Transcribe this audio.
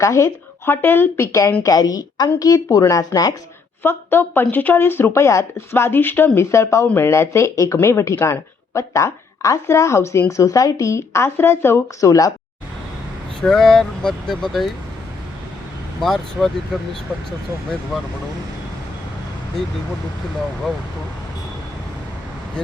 आहेत hotel pick and carry, Ankit Purna snacks. फक्त 45 रुपयात स्वादिष्ट मिसळपाव मिळण्याचे एकमेव ठिकाण. पत्ता: आसरा हाऊसिंग सोसायटी, आसरा चौक, सोलापूर. शहर मध्यमध्ये मार्क्सवादी कम्युनिस्ट पक्षाचा उमेदवार म्हणून मी निवडणुकीला उभा होतो.